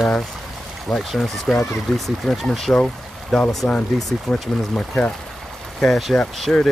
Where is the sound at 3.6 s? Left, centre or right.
Centre.